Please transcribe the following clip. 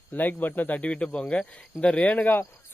Like பட்டனை தட்டி விட்டு போங்க. இந்த ரேணுகா.